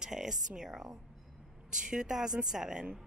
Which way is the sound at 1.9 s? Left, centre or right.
Centre.